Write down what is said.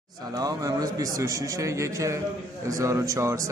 سلام، امروز 26/1/1400.